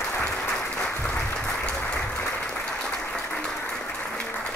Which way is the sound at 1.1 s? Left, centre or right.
Left.